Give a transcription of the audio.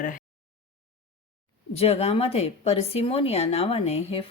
आहे. जगामध्ये पर्सिमोन या नावाने हे.